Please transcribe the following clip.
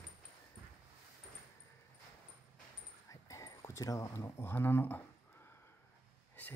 はい、こちらはお花の。